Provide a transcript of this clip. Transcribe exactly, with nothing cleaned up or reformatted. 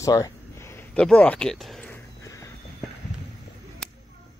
Sorry, the Brocket.